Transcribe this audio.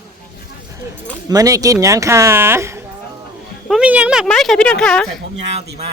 มื้อนี้กินหยังคะ บ่มีหยังมากมายค่ะพี่น้องค่ะ ใส่ผมยาวติมา